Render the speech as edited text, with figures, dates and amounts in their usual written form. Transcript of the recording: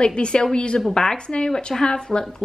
Like, they sell reusable bags now, which I have. Look,